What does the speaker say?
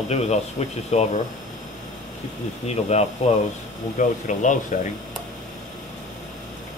I'll do is I'll switch this over, keep this needle valve closed. We'll go to the low setting.